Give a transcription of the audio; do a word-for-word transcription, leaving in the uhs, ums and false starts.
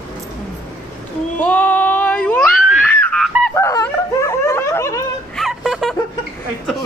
Wow! Wow! I told.